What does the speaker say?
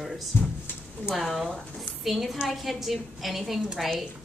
Well, seeing as how I can't do anything right,